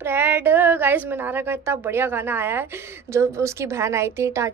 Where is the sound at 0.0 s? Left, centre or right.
Centre.